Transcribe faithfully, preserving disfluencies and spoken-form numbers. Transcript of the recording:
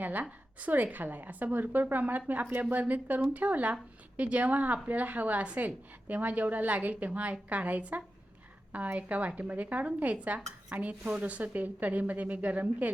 याला सुरेखाला आहे. असं भरपूर प्रमाणात मी आपल्या बरणीत करून ठेवला की जेव्हा आपल्याला हवं असेल तेव्हा जेवढा लागेल तेव्हा एक काढायचा, एका वाटीमध्ये काढून घ्यायचा. आणि थोडंसं तेल कढईमध्ये मी गरम केलं.